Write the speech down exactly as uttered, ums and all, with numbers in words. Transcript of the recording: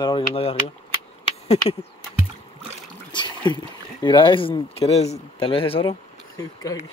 Estar orinando allá arriba. Mira, es, ¿quieres? Tal vez es oro.